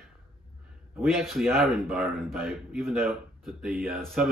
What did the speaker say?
And we actually are in Byron Bay, even though the